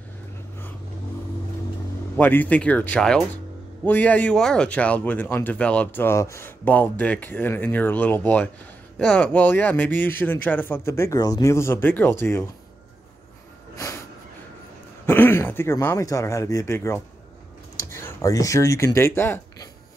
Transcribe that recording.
Why, do you think you're a child? Well, yeah, you are a child with an undeveloped bald dick and you're a little boy. Yeah, well, yeah, maybe you shouldn't try to fuck the big girls. Mila's a big girl to you. I think her mommy taught her how to be a big girl. Are you sure you can date that?